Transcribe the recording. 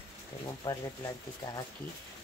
Tengo un par de plantitas aquí.